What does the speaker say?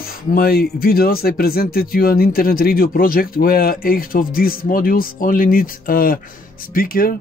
My videos I presented you an internet radio project where 8 of these modules only need a speaker.